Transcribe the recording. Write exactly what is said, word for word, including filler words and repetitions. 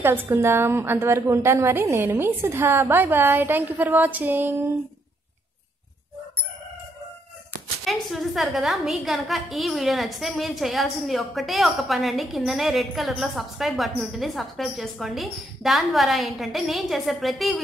కలుసుకుందాం. అంతవరకు ఉంటాను మరి. నేను మీ Sudha. Bye bye. Thank you for watching. Friends, చూసేసారు కదా, మీకు గనక ఈ వీడియో నచ్చితే మీరు చేయాల్సింది ఒక్కటే ఒక పని అండి. కిందనే రెడ్ కలర్లో సబ్స్క్రైబ్ బటన్ ఉంటుంది, సబ్స్క్రైబ్ చేసుకోండి. దాని ద్వారా ఏంటంటే నేను చేసే ప్రతి